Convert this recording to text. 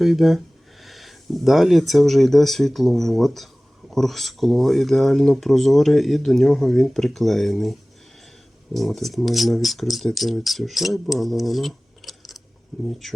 Йде. Далі це вже йде світловод, оргскло ідеально прозоре, і до нього він приклеєний. От, тут можна відкрутити оцю шайбу, але воно нічого.